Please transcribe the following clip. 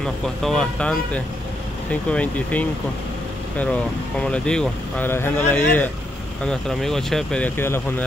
Nos costó bastante, 5.25, pero como les digo, agradeciéndole ahí a nuestro amigo Chepe de aquí de la funeraria.